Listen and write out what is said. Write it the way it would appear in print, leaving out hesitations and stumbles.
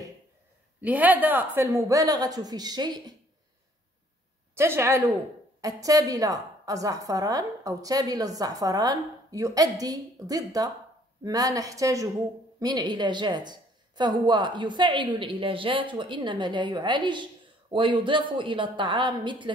لهذا فالمبالغة في الشيء تجعل التابل الزعفران أو تابل الزعفران يؤدي ضد ما نحتاجه من علاجات، فهو يفعل العلاجات وإنما لا يعالج، ويضاف إلى الطعام مثل.